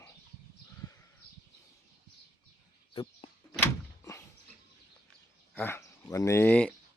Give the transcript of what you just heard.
วันนี้